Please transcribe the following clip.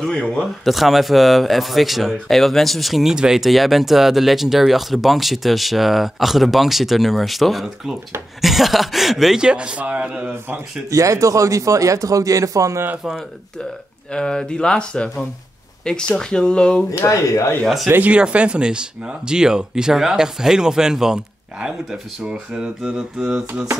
Doen, jongen. Dat gaan we even fixen. Hey, wat mensen misschien niet weten, jij bent de legendary achter de bankzitters, achter de bankzitternummers, toch? Ja, dat klopt, ja. Weet je? Al een paar bankzitters. Jij hebt toch ook die ene van die laatste, van "Ik zag je lopen." Ja. Zeker. Weet je wie daar fan van is? Nou? Gio. Die is daar echt helemaal fan van. Ja, hij moet even zorgen dat